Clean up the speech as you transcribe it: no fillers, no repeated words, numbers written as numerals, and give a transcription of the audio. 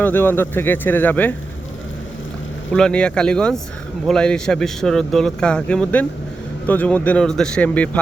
নদী বন্দর থেকে ছেড়ে যাবে উলানিয়া কালীগঞ্জ, ভোলা ইলিশা বিশ্বরোড দৌলত খাঁ হাকিমুদ্দিন, তজুমুদ্দিনের উদ্দেশ্যে MV।